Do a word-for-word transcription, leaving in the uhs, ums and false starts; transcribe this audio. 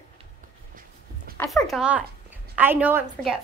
I forgot. I know I'm forgetful.